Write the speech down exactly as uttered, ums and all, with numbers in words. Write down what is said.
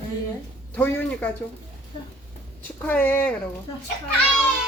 도윤이가 줘. 축하해 그러고. 축하해.